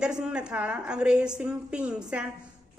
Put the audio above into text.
Singh Nathana, Angrez Singh, Bhim Sen.